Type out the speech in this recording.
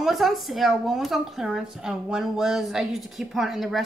One was on sale, one was on clearance, and one was I used a coupon, and the rest